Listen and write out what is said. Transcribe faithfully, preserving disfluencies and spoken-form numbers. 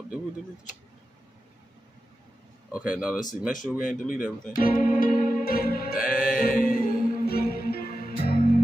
Did we delete this? Okay, now let's see. Make sure we ain't delete everything. Dang.